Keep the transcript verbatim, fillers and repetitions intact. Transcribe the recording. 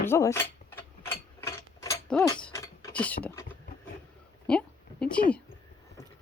Залазь. Залазь. Иди сюда. Не? Иди.